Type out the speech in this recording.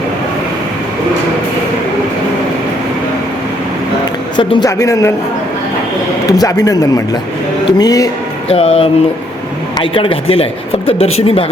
Sir, तुमचं अभिनंदन, तुमचं अभिनंदन म्हटलं. तुम्ही I card घातलेलं आहे, फक्त दर्शनी भाग.